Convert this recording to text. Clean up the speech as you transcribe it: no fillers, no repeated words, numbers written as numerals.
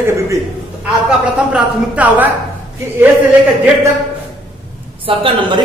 के विपरीत। तो आपका प्रथम प्राथमिकता होगा कि ए से लेकर जेड तक सबका नंबरिंग।